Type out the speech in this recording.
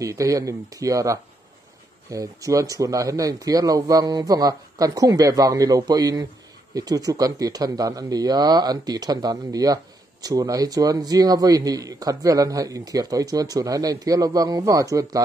Hnih te hi an inthiar a, chuan chhunah hian a inthiar lo vang vang a, kan khung beh vang ni lo pawhin chu chu kan tih than dan a ni a, an tih than dan a ni a. Chhunah hi chuan zinga vawi hnih khat vel an han inthiar tawh hi chuan chhunah hian a inthiar lo vang vang a, chuan tlai.